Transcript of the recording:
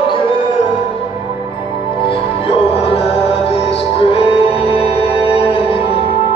Good. Your love is great.